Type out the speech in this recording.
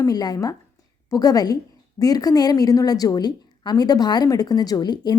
ഇല്ലായ്മ, പുകവലി, ദീർഘനേരം ഇരുന്നുള്ള ജോലി, അമിതഭാരമെടുക്കുന്ന ജോലി.